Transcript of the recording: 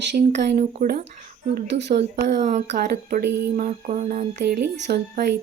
ಮೆಣಸಿನ್ಕಾಯಿನೂ ಕೂಡ ಹುರಿದು ಸ್ವಲ್ಪ ಖಾರದ ಪುಡಿ ಮಾಡ್ಕೊಳ್ಳೋಣ ಅಂತೇಳಿ ಸ್ವಲ್ಪ.